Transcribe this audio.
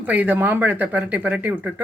இப்போ இதை மாம்பழத்தை பரட்டி பரட்டி விட்டுட்டு.